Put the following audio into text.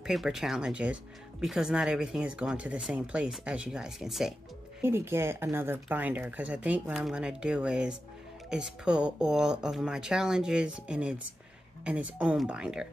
Paper challenges, because not everything is going to the same place, as you guys can see. I need to get another binder because I think what I'm going to do is pull all of my challenges in its own binder.